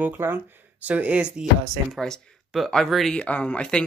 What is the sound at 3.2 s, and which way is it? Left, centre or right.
Speech, left.